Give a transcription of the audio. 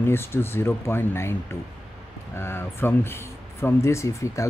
1:0.92. From this, if we calculate